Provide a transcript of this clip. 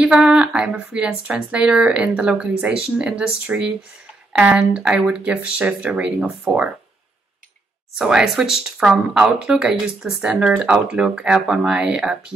Eva. I'm a freelance translator in the localization industry, and I would give Shyft a rating of 4. So I switched from Outlook. I used the standard Outlook app on my